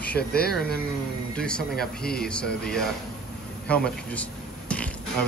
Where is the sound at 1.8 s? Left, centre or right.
Left.